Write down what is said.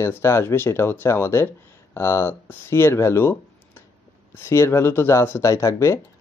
চেঞ্জটা আসবে সেটা হচ্ছে আমাদের সি এর ভ্যালু তো যা আছে তাই থাকবে।